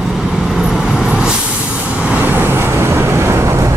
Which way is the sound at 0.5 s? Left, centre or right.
Centre.